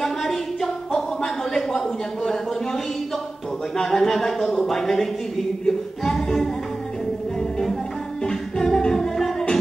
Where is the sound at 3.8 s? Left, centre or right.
Centre.